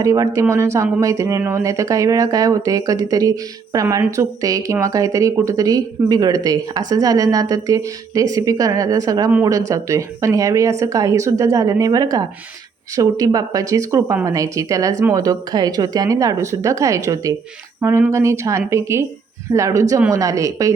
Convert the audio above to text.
भारी वाटते म्हणून सांगू मैत्रिणींनो, नाही तर काही वेळा काय होते, कधीतरी प्रमाण चुकते किंवा काहीतरी कुठंतरी बिघडते. असं झालं ना तर ते रेसिपी करण्याचा सगळा मूडच जातो आहे. पण ह्यावेळी असं काहीसुद्धा झालं नाही बरं का. शेवटी बाप्पाचीच कृपा म्हणायची. त्यालाच मोदक खायचे होते आणि लाडूसुद्धा खायचे होते, म्हणून कनी छानपैकी लाडू जमून आले.